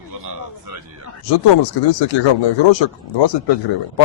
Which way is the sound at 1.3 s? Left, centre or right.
Left.